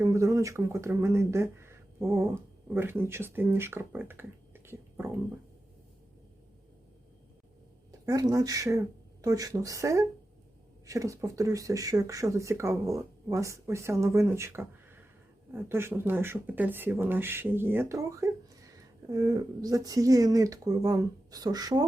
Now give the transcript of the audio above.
Візеруночком, котрий в мене йде по верхній частині шкарпетки, такі ромби. Тепер, наче точно все. Ще раз повторюся, що якщо зацікавила вас ось ця новиночка, точно знаю, що в петельці вона ще є трохи. За цією ниткою вам все.